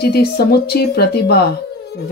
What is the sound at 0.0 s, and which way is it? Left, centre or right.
Speech, left.